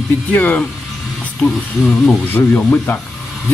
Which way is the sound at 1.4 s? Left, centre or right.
Centre.